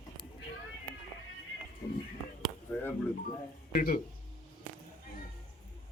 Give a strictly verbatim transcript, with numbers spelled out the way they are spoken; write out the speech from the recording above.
తయారు. ఇటు.